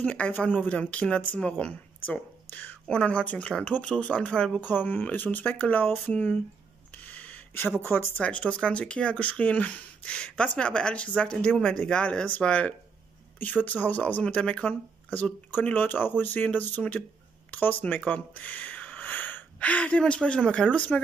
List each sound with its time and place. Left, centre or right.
0.0 s speech: left
7.0 s gasp: left
7.8 s speech: left
8.2 s speech: left